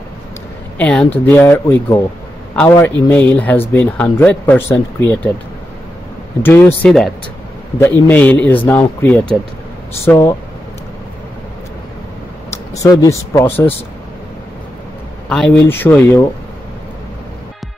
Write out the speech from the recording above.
And there we go. Our email has been 100% created. Do you see that? The email is now created. So this process I will show you.